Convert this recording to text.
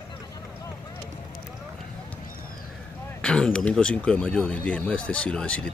Domingo 5 de mayo de 2019, este es Siloé City.